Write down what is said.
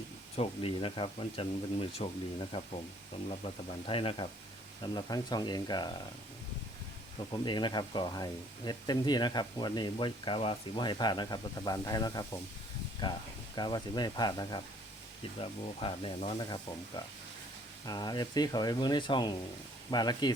โชคดีนะครับ วันจันทร์เป็นมื้อโชคดีนะครับ ผมสำหรับรัฐบาลไทยนะครับสำหรับทั้งช่องเองก็ ตัวผมเองนะครับ ก็ให้เฮ็ดเต็มที่นะครับวันนี้บ่กะว่าสิบ่ให้พลาดนะครับ รัฐบาลไทยนะครับ ผม กะว่าสิไม่ให้พลาดนะครับ คิดว่าบ่พลาดแน่นอนนะครับ ผมก็FC เขาไปเบิ่งในช่องบาลักกี้